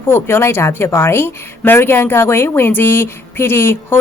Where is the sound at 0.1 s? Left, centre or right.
Left.